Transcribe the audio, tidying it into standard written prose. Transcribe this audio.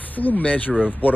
Full measure of what